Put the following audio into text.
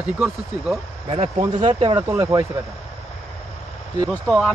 ঠিক করছিস তুই গো? বেটা 50,000 টাকা বেটা তোলে খোয়াইছে বেটা। দোস্ত।